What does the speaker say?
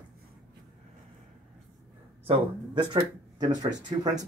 So this trick demonstrates two principles.